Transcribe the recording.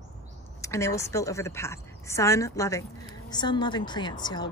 And they will spill over the path. Sun-loving, sun-loving plants, y'all.